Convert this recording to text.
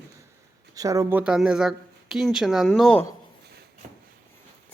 Ще робота не закінчена, но.